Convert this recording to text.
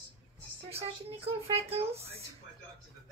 Para sa ating Nicole Freckles.